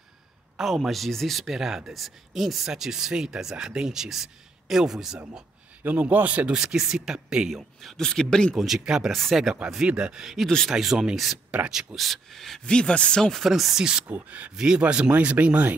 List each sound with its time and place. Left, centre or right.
0.6 s speech: centre
5.9 s a man's voice: right
6.5 s speech: centre
7.8 s speech: centre
8.5 s speech: centre
9.1 s speech: centre
9.8 s a man's voice: centre
10.2 s speech: centre
12.6 s speech: centre
13.4 s speech: centre
14.0 s a man's voice: right
14.5 s a man's voice: centre